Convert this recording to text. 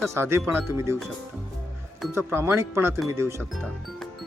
साधेपणा तुम्ही देऊ शकता, तुमचा प्रामाणिकपणा तुम्ही देऊ शकता.